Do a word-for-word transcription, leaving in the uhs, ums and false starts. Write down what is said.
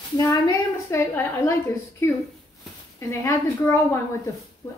Now I made a mistake. I, I like this, cute. And they had the girl one with the,